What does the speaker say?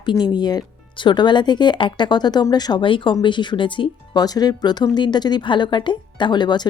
Happy new year. ছোটবেলা থেকে একটা কথা তো আমরা সবাই কম বেশি শুনেছি, বছরের প্রথম দিনটা যদি ভালো কাটে তাহলে বছর।